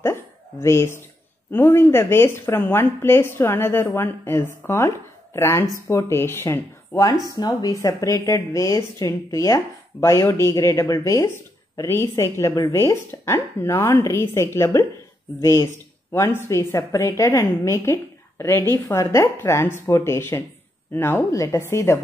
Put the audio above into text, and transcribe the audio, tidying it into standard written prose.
The waste. Moving the waste from one place to another one is called transportation. Once now we separated waste into a biodegradable waste, recyclable waste and non-recyclable waste. Once we separated and make it ready for the transportation. Now let us see the